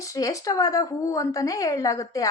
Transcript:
ಶ್ರೇಷ್ಠವಾದ ಹೂವು ಅಂತಾನೆ ಹೇಳಲಾಗುತ್ತೆ.